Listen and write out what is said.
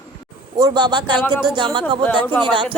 ওর বাবা কালকে তো জামা কাপড় দেখেনি, রাত।